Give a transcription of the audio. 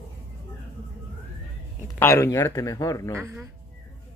Aruñarte mejor, ¿no? Ajá.